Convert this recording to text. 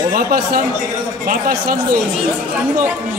Va pasando uno.